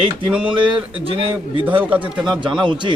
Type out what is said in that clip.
এই তৃণমূলের যিনি বিধায়ক আছে তেনার জানা উচিত।